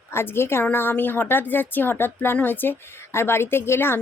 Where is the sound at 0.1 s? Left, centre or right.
Left.